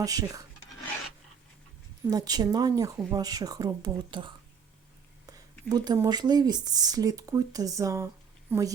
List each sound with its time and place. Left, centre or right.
0.0 s speech: centre
2.0 s speech: centre